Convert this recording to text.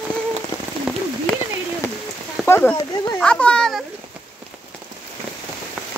ಹೋಗು. ಅಪ್ಪ.